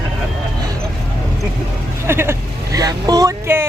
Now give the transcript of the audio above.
พูดเก่